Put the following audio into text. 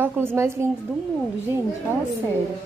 Óculos mais lindo do mundo, gente, fala sério.